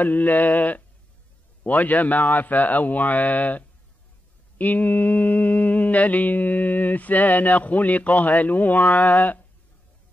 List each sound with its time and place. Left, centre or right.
0.0 s mantra: left